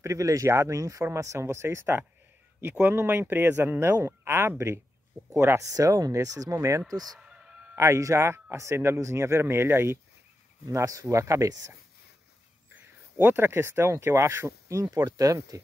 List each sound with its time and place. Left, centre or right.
0.0 s speech: right
7.2 s chicken: centre
7.7 s speech: right
10.7 s speech: right
12.7 s speech: right